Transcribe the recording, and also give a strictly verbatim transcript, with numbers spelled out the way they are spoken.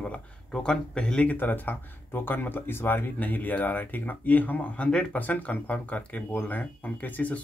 वाला टोकन पहले की तरह था, टोकन मतलब इस बार भी नहीं लिया जा रहा है, ठीक ना। ये हम hundred percent confirm करके बोल रहे हैं, हम किसी से।